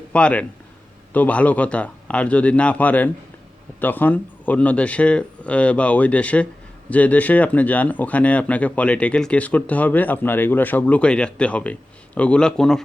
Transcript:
পারেন তো ভালো কথা, আর যদি না পারেন তখন অন্য দেশে বা ওই দেশে, যে দেশে আপনি যান ওখানে আপনাকে পলিটিক্যাল কেস করতে হবে, আপনার এগুলো সব লুকাই রাখতে হবে, ওগুলা কোনো।